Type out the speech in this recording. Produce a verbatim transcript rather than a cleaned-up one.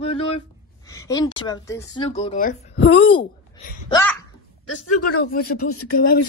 Interrupted Snuggledorf. Who? Ah! The Snuggledorf was supposed to come. I was.